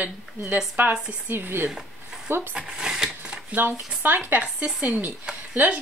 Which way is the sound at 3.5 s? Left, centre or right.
Right.